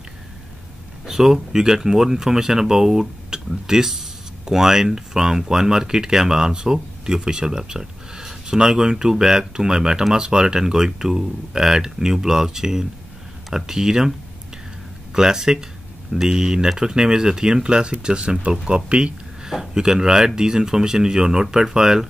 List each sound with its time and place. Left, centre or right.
1.0 s speech: centre
15.1 s speech: centre
19.5 s speech: centre